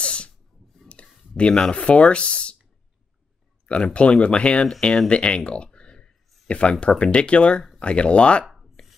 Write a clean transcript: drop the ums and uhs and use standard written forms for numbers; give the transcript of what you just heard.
The amount of force that I'm pulling with my hand, and the angle. If I'm perpendicular, I get a lot.